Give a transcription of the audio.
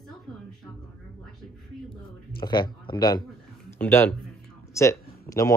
Okay, I'm done. I'm done. That's it. No more.